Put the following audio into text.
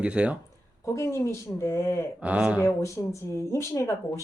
계세요? 고객님이신데 우리 집에 오신 지 임신해갖고.